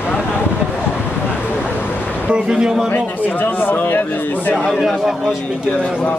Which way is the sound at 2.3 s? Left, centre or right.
Centre.